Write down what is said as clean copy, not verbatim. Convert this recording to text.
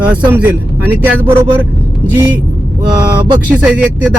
समजेल. आणि त्याचबरोबर जी बक्षीस आहे 1 ते 10.